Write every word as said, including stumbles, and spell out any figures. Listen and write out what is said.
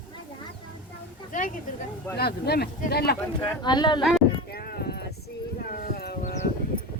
आलं. त्यासी गावा.